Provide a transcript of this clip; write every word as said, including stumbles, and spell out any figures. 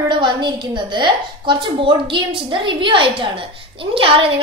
ഇവിടെ വന്നിരിക്കുന്നത് കുറച്ച് ബോർഡ് ഗെയിംസിന്റെ റിവ്യൂ ആയിട്ടാണ്. എനിക്കറിയാം. നിങ്ങൾ.